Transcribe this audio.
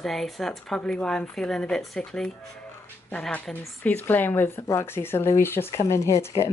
Today, so that's probably why I'm feeling a bit sickly. That happens. Pete's playing with Roxy, so Louis just come in here to get